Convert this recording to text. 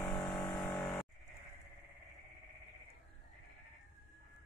(no speech)